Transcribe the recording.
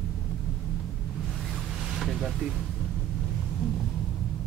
Saya ganti.